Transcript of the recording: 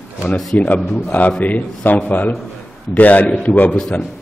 Hono Sine Abdou, Afe, Samfal, Deyali e Touba Boustane.